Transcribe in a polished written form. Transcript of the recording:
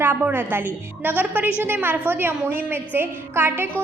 राबवण्यात आली. नगर परिषदेमार्फत या मोहिमेचे काटेकोर.